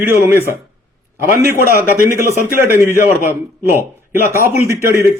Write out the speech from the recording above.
వీడియోలు ఉన్నాయి సార్. అవన్నీ కూడా గత ఎన్నికల్లో సర్క్యులేట్ అయింది విజయవాడలో. ఇలా కాపులు తిట్టాడు ఈ వ్యక్తి.